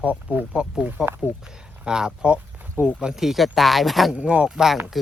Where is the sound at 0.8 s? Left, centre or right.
Right.